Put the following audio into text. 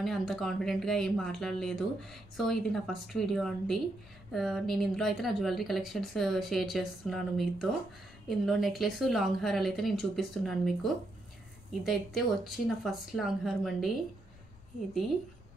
అంత కాన్ఫిడెంట్గా ఏం మాట్లాడలేదు. సో ఇది నా ఫస్ట్ వీడియో అండి. నేను ఇందులో అయితే నా jewellery collections share చేస్తున్నాను మీతో. ఇందులో నెక్లెస్, లాంగ్ హారాలు అయితే నేను చూపిస్తున్నాను మీకు. ఇదైతే వచ్చి నా ఫస్ట్ లాంగ్ హారం అండి ఇది.